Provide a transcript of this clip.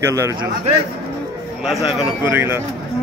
Uchun maza qilib ko'ringlar.